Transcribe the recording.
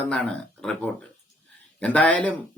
Report. എന്തായാലും.